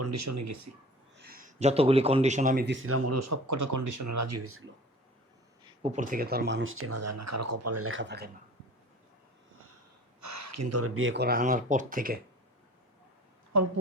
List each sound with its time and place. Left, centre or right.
0.0 s speech: right
1.2 s a man's voice: right
2.8 s speech: right
5.6 s speech: centre
10.2 s speech: right
13.5 s speech: right